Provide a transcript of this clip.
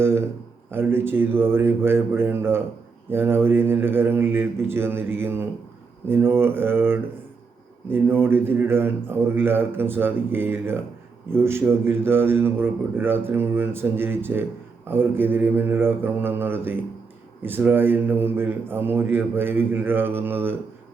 അരുളിച്ചെയ്തു, അവരെ ഭയപ്പെടേണ്ട, ഞാൻ അവരെ നിന്റെ കരങ്ങളിൽ ഏൽപ്പിച്ചു തന്നിരിക്കുന്നു. നിന്നോടെതിരിടാൻ അവർക്കിൽ ആർക്കും സാധിക്കുകയില്ല. യോശുവ ഗിൽഗാലിൽ നിന്ന് പുറപ്പെട്ട് രാത്രി മുഴുവൻ സഞ്ചരിച്ച് അവർക്കെതിരെ മിന്നലാക്രമണം നടത്തി. ഇസ്രായേലിന്റെ മുമ്പിൽ അമോര്യർ ഭയവിഹ്വലരാകുന്നത്.